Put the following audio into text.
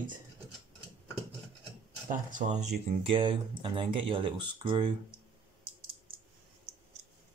Back as far as you can go, and then get your little screw.